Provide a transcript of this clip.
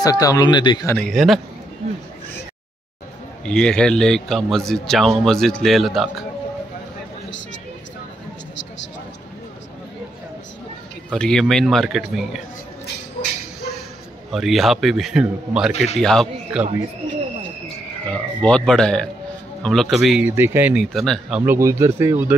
सकता हम लोग ने देखा नहीं है ना। ये है लेह का मस्जिद, जामा मस्जिद लेह लद्दाख। और ये मेन मार्केट में ही है। और यहाँ पे भी मार्केट यहाँ का भी बहुत बड़ा है। हम लोग कभी देखा ही नहीं था ना, हम लोग उधर से उधर।